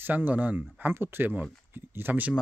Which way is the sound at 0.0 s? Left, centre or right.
Right.